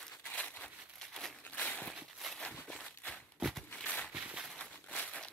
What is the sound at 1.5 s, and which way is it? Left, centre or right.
Walk, left.